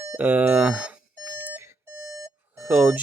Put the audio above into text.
Chodzi.